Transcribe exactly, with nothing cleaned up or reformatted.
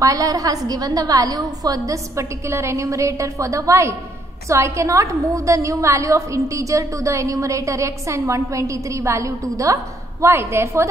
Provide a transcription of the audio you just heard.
Compiler has given the value for this particular enumerator for the y. So I cannot move the new value of integer to the enumerator x and one twenty-three value to the y. Therefore,